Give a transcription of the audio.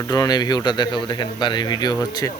ড্রোনে ভিউটা দেখাবো, দেখেন বাড়ির ভিডিও হচ্ছে।